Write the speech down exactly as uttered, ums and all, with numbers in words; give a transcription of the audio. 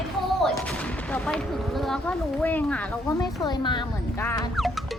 พูด เดี๋ยวไปถึงเรือก็รู้เองอ่ะ เราก็ไม่เคยมาเหมือนกัน